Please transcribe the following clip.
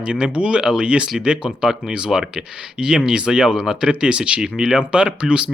Не були, але є сліди контактної зварки. Ємність заявлена 3000 мА, плюс.